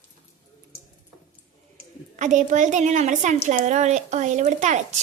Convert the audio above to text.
അതേപോലെ തന്നെ നമ്മുടെ സൺഫ്ലവർ ഓയിൽ ഇവിടെ തിളച്ചു.